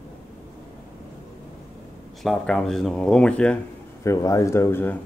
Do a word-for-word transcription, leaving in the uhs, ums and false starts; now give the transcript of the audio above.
Slaapkamers is nog een rommetje, veel verhuisdozen.